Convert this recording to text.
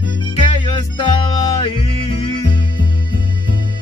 que yo estaba ahí.